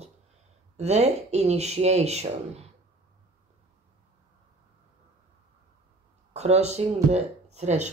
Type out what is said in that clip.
The Initiation. Crossing the Threshold.